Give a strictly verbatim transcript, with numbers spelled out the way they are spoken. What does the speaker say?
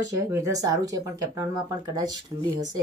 છે. વેધર સારું છે, પણ કેપટાઉનમાં પણ કદાચ ઠંડી હશે.